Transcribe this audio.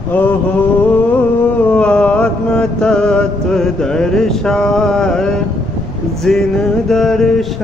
अहो आत्मतत्व दर्शाय जिन दर्शन।